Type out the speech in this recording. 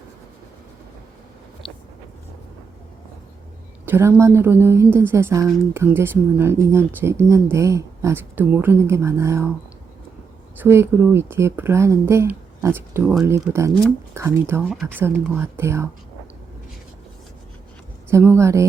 절약만으로는 힘든 세상 경제신문을 2년째 읽는데 아직도 모르는 게 많아요. 소액으로 ETF를 하는데 아직도 원리보다는 감이 더 앞서는 것 같아요. 제목 아래.